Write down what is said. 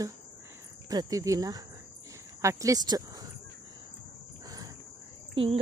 ಪ್ರತಿದಿನ ಅಟ್ಲೀಸ್ಟ್. ಹಿಂಗೆ.